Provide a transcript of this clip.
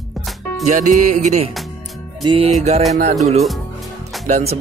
Jadi gini, di Garena dulu dan.